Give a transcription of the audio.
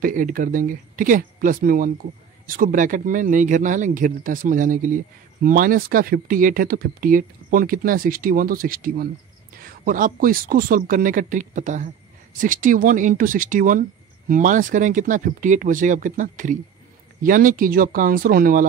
पे ऐड कर देंगे, ठीक है, प्लस में 1 को, इसको ब्रैकेट में नहीं घेरना है लेकिन घेर देते हैं समझाने के लिए। माइनस का 58 है तो 58 अपॉन कितना है 61, तो 61। और आपको इसको सॉल्व करने का ट्रिक पता है, 61 इंटू 61 माइनस करें कितना 58 बचेगा कितना 3, यानी कि जो आपका आंसर होने वाला।